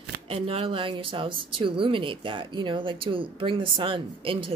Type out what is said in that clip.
And not allowing yourselves to illuminate that, you know, like to bring the sun into